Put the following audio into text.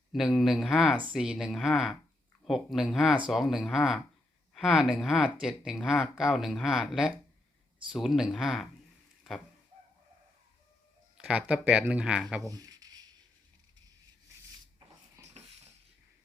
115 415 615 215 515 715 915 และ 015 ครับ ขาดตั้ง815ครับผม